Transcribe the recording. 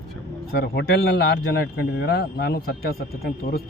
Sir, ಹೋಟೆಲ್ನಲ್ಲಿ ಆರು ಜನ ಇಟ್ಕೊಂಡಿದ್ದೀರಾ. ನಾನು ಸತ್ಯಾಸತ್ಯತೆಯನ್ನು ತೋರಿಸ್ತೀನಿ.